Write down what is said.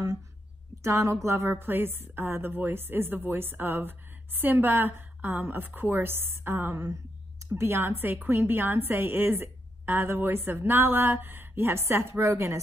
Donald Glover plays is the voice of Simba. Of course, Beyonce, Queen Beyonce is the voice of Nala. You have Seth Rogen as